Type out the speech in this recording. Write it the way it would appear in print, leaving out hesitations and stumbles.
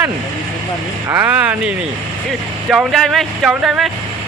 นี่ จองได้ไหม จองได้ไหม